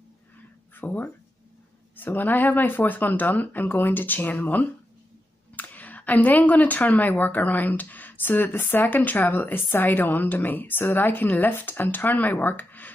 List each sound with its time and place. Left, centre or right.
0.7 s speech: left